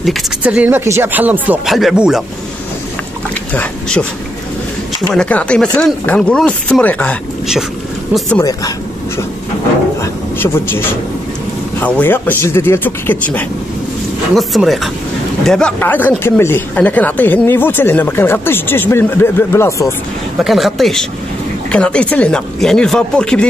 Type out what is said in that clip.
اللي كتكثر ليه الماء كيجي بحال مسلوق بحال بعبوله. شوف شوف أنا كنعطيه مثلا غنقولوا نص تمريقه، شوف نص تمريقه، شوف شوفوا الدجاج ها هو الجلدة ديالته كي كتجمع نص تمريقه. دابا عاد غنكمل ليه، أنا كنعطيه ال niveau حتى لهنا، ما كنغطيش الدجاج ب la sauce، ما كنغطيهش، كنعطيه حتى لهنا، يعني ال vapeur كيبدا.